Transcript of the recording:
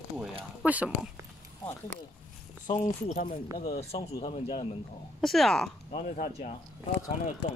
对啊。为什么？哇，这个松树他们那个松鼠他们家的门口。不是啊。然后那是他家，他从那个洞。